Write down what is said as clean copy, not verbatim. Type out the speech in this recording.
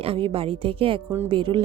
আমি বাড়ি থেকে এখন বেরোলাম।